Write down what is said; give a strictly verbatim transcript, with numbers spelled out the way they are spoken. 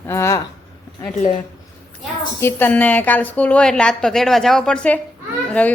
હા, એટલે કીર્તનને કાલ સ્કૂલ હોય એટલે આજ તો તેડવા જવો પડશે. રવિ.